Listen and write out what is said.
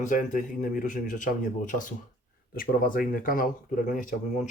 Zajęty innymi różnymi rzeczami, nie było czasu. Też prowadzę inny kanał, którego nie chciałbym łączyć.